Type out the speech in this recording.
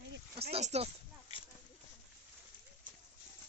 আস্তে আস্তে আস্তে।